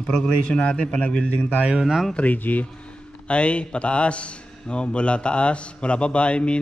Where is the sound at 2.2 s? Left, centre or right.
Left.